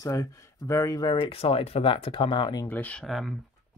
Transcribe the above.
So very, very excited for that to come out in English.